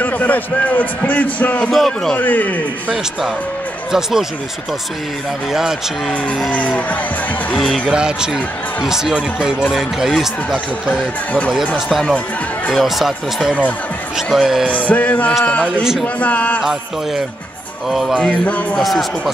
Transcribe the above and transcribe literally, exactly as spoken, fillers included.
Fešta. Pa dobro, fešta, zaslužili su to svi navijači i, i igrači i svi oni koji vole N K Istru, dakle to je vrlo jednostavno. Evo sad predstoji ono što je nešto najljepše, a to je ovaj, da svi skupa